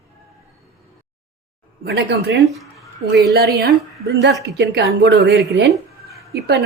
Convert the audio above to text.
வணக்கம் ஃப்ரெண்ட்ஸ், உங்கள் எல்லாரையும் நான் பிருந்தாஸ் கிச்சனுக்கு அன்போடு வரவேற்கிறேன். இப்போ